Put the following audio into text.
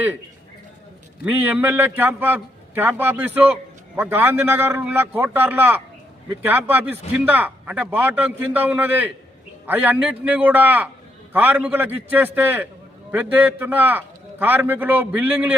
మీ MLA camp office మా గాంధీనగర్ ఉన్న కోటార్ల మీ camp office కింద, అంటే బాటం కింద ఉన్నది. అవి అన్నింటినీ కూడా కార్మికులకు ఇచ్చేస్తే పెద్ద ఎత్తున కార్మికులు బిల్డింగ్లు.